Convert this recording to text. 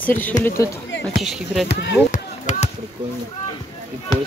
Решили тут мальчишки играть в футбол. Прикольно. И.